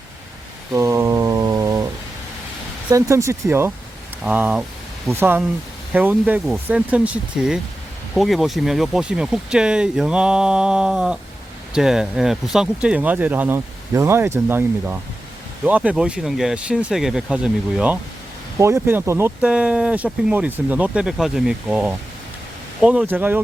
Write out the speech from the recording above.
그 센텀시티요. 부산 해운대구 센텀시티 거기 보시면 요 보시면 국제영화제, 부산 국제영화제를 하는 영화의 전당입니다. 요 앞에 보이시는 게 신세계 백화점이고요. 그 옆에는 또 롯데 쇼핑몰이 있습니다. 롯데백화점이 있고, 오늘 제가